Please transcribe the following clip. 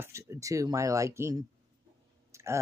To my liking.